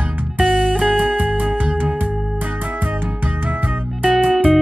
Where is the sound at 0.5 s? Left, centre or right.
Centre.